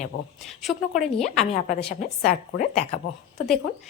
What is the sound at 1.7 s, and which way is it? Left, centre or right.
A woman's voice, left.